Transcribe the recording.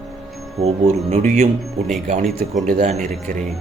ஒவ்வொரு நொடியும் உன்னை கவனித்து கொண்டுதான் இருக்கிறேன்.